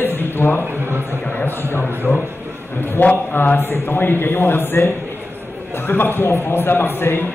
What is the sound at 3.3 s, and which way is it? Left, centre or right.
A man's voice, left.